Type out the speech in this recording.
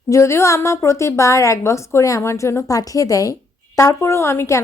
যদিও আম্মা প্রতিবার এক বক্স করে আমার জন্য পাঠিয়ে দেয়, তারপরেও আমি কেন